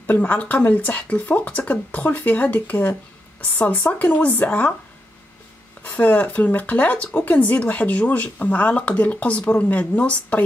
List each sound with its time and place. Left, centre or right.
0.0 s speech: left
5.9 s speech: left